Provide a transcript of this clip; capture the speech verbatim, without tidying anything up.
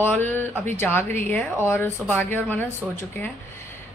अभी जाग रही है और सुभाग्य और मनन सो चुके हैं।